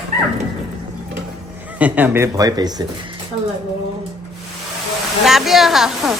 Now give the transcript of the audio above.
মেয়ে ভয় পেয়েছে। রাবিয়া।